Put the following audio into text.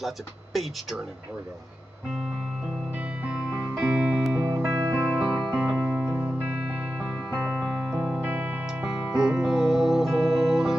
Lots of page turning. Here we go. Oh, holy.